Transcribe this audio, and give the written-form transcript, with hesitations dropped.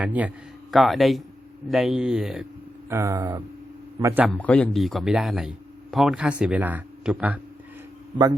นั้นเนี่ยก็ได้ มาจำก็ยังดีกว่าไม่ได้อะไร เพราะมันค่าเสียเวลาถูกปะ บาง